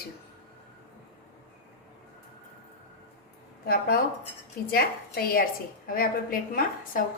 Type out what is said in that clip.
તો આપણો પીઝા તૈયાર છે. હવે આપણે પ્લેટમાં સર્વ.